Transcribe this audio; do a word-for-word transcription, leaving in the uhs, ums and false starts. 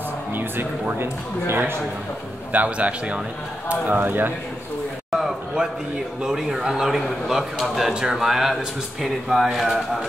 Music organ here. That was actually on it. Uh, yeah. Uh, what the loading or unloading would look of the Jeremiah. This was painted by uh,